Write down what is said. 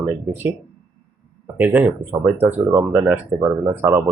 অনেক বেশি। যাই হোক, সবাই তো আসলে রমজানে আসতে পারবে না, সারা।